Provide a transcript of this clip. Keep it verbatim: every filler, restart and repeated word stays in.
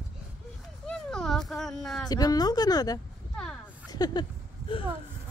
Немного надо. Тебе много надо? Да.